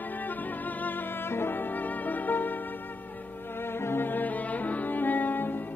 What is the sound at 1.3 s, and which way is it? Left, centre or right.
Music, left.